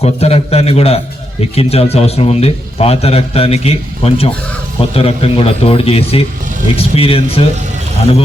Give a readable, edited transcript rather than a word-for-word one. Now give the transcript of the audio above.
కొత్త రక్తాన్ని కూడా ఎక్కించాల్సిన అవసరం ఉంది. పాత రక్తానికి కొంచెం కొత్త రక్తం కూడా తోడు చేసి ఎక్స్పీరియన్స్, అనుభవం.